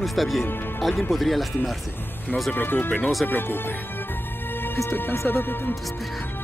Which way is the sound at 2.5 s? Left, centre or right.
Left.